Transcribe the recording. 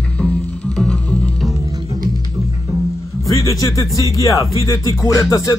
Vidjet ćete Cigija, videti kureta se.